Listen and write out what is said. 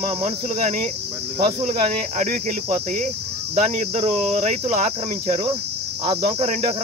మా మనుషులు కానీ పశువులు కానీ అడవికి వెళ్ళిపోతాయి. దాన్ని ఇద్దరు రైతులు ఆక్రమించారు. ఆ దొంక 2 ఎకరాలు.